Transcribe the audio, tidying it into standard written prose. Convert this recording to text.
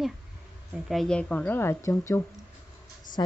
Nha. Ra dây còn rất là trơn tru.